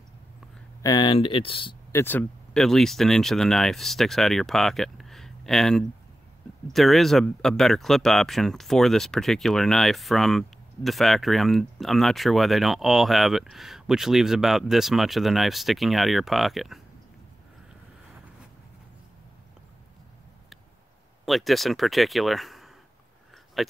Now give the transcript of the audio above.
And it's at least an inch of the knife sticks out of your pocket. And there is a better clip option for this particular knife from the factory. I'm not sure why they don't all have it, which leaves about this much of the knife sticking out of your pocket. Like this in particular. Like